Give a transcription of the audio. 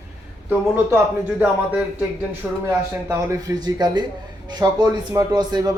তো মূলত আপনি যদি আমাদের টেকডেন শোরুমে আসেন, তাহলে ফিজিক্যালি সকল স্মার্ট ওয়াচ এইভাবে।